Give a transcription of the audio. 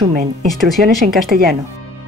Resumen, instrucciones en castellano.